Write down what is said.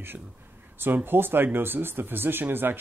So in pulse diagnosis, the physician is actually